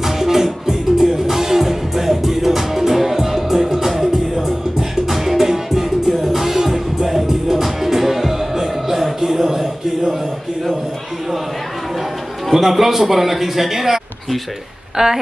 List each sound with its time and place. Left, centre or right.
0.0 s music: centre
12.5 s a man's voice: centre
15.0 s a sound: right